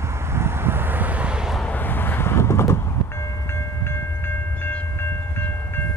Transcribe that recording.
(no speech)